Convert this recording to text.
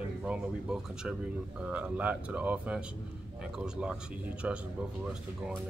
And Roman, we both contribute a lot to the offense, and Coach Locks, he trusts both of us to go in